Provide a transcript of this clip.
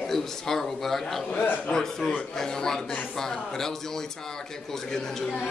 It was horrible, but I worked through it and I wound up being fine. But that was the only time I came close to getting injured.